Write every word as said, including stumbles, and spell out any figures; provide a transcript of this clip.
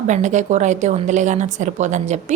బెండకాయ కూర అయితే ఉందిలే కానీ అది సరిపోదని చెప్పి.